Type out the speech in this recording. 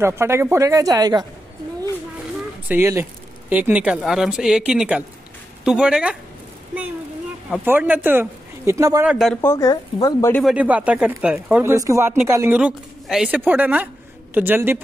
फटाके फोड़ेगा, जाएगा? नहीं. से ये ले, एक निकाल आराम से, एक ही निकाल. तू फोड़ेगा? नहीं, मुझे नहीं आता. अब फोड़ ना तू. इतना बड़ा डरपोक है, बस बड़ी बड़ी बातें करता है और उसकी बात निकालेंगे. रुक, ऐसे फोड़े ना तो जल्दी.